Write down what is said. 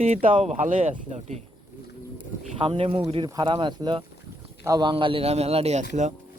তাও ভালোই আসলো ওটি। সামনে মুগরির ফার্ম আসলো, তাও বাঙালিরা মেলাডি আসলো।